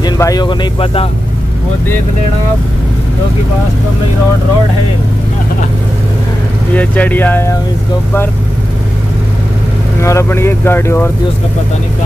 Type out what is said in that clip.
जिन भाइयों को नहीं पता वो देख लेना आप, क्योंकि वास्तव में रोड रोड है। ये चढ़ी आया हम इसके ऊपर, और अपनी एक गाड़ी और थी उसका पता नहीं।